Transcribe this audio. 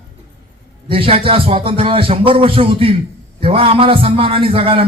देशाच्या स्वातंत्र्याला 100 वर्ष होतील तेव्हा आम्हाला सन्मानाने जगायला.